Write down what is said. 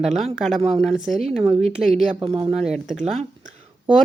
கடை மாவுனாலும் சரி, நம்ம வீட்டில் இடியாப்ப மாவுனாலும் எடுத்துக்கலாம். ஒரு